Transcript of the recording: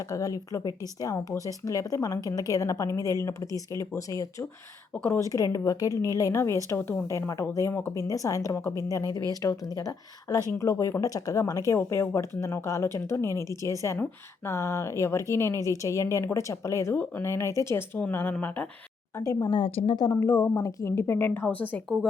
చక్కగా లిఫ్ట్లో పెట్టిస్తే ఆమె పోసేస్తుంది. లేకపోతే మనం కిందకి ఏదైనా పని మీద వెళ్ళినప్పుడు తీసుకెళ్ళి పోసేయొచ్చు. ఒక రోజుకి 2 బకెట్లు నీళ్ళైనా వేస్ట్ అవుతూ ఉంటాయి అన్నమాట. ఉదయం ఒక బిందె, సాయంత్రం ఒక బిందె అనేది వేస్ట్ అవుతుంది కదా. అలా షింక్లో పోయకుండా చక్కగా మనకే ఉపయోగపడుతుందన్న ఒక ఆలోచనతో నేను ఇది చేశాను. ఎవరికి నేను ఇది చెయ్యండి అని కూడా చెప్పలేదు, నేనైతే చేస్తూ ఉన్నాను అనమాట. అంటే మన చిన్నతనంలో మనకి ఇండిపెండెంట్ హౌసెస్ ఎక్కువగా.